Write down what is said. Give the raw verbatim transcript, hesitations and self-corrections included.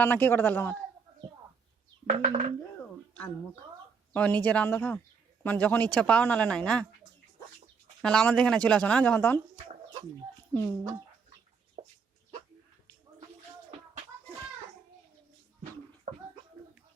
রান্না কে করে তাহলে তোমার? ও নিজে রান্না খাও, মানে যখন ইচ্ছা পাও, নাহলে নাই না, নাহলে আমাদের এখানে চলে আসো না যখন তখন। হুম।